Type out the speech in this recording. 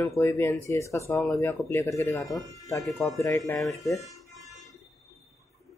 कोई भी NCS का सॉन्ग अभी आपको प्ले करके दिखाता हूँ ताकि कॉपीराइट ना आए मुझ पर।